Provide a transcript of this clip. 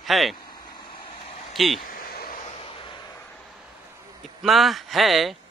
है कि इतना है।